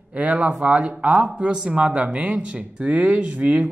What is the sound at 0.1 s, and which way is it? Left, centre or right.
Speech, right.